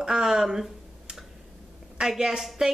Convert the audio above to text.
I guess,